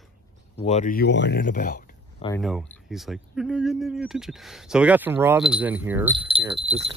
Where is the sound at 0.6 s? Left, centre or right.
Left.